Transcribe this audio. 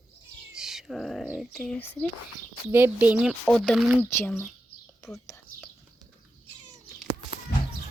Şöyle göstereyim. Ve benim odamın camı burada.